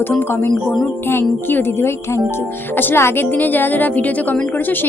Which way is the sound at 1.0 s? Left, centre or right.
Left.